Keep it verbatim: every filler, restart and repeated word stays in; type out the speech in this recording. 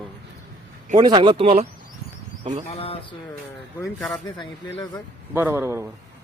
कोणी सांगलं तुम्हाला समजा? मला असं गोविंद खरातने सांगितलेलं होतं. बरं बरं बरोबर.